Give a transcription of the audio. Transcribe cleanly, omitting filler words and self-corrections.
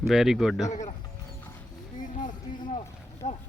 Very good.